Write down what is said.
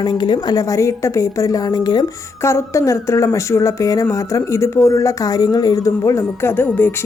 ആണെങ്കിലും അല്ല വരയിട്ട പേപ്പറിലാണെങ്കിലും കറുത്ത നിറത്തിലുള്ള മഷിയുള്ള പേന മാത്രം ഇതുപോലുള്ള കാര്യങ്ങൾ എഴുതുമ്പോൾ നമുക്ക് അത്.